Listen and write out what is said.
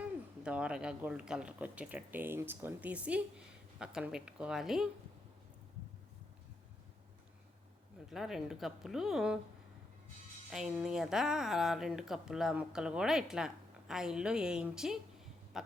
దోరగా గోల్డ్ కలర్కి వచ్చేటట్టు వేయించుకొని తీసి పక్కన పెట్టుకోవాలి. ఇట్లా 2 కప్పులు అయింది కదా, ఆ 2 కప్పుల ముక్కలు కూడా ఇట్లా ఆయిల్లో వేయించి.